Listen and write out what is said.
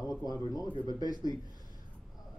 I won't go on very long here, but basically,